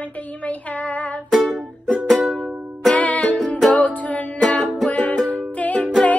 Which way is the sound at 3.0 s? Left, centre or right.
Left.